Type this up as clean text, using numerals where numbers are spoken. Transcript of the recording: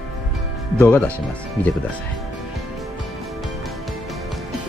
動画出します。見てください。